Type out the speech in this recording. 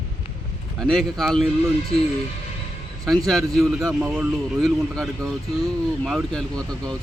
అనేక కాలనీల నుంచి సంచార జీవులుగా మా వాళ్ళు రొయ్యల గుంటకాడికి కావచ్చు, మామిడికాయల కోతకు కావచ్చు.